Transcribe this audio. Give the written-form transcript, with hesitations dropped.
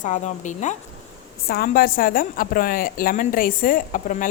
சாதம் அப்படின்னா சாம்பார் சாதம், அப்புறம் லெமன் ரைஸு, அப்புறம்.